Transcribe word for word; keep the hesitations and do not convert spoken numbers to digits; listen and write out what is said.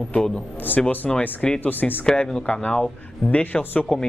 Todo. Se você não é inscrito, se inscreve no canal, deixa o seu comentário.